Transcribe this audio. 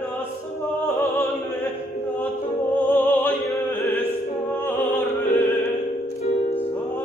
Da svane, da tvoje stare.